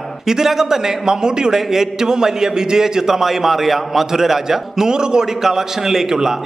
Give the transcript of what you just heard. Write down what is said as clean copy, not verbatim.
ഇതിനകം തന്നെ മമ്മൂട്ടിയുടെ ഏറ്റവും വലിയ വിജയ ചിത്രമായി മാറിയ മധുരരാജ 100 കോടി കളക്ഷനിലേക്കുള്ള